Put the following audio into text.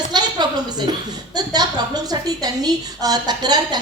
कसलाही प्रॉब्लेम असेल तर त्या प्रॉब्लेमसाठी त्यांनी तक्रार.